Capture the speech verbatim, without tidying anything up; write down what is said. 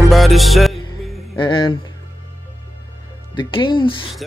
And the games.